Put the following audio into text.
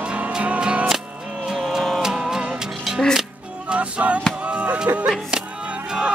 O nosso amor.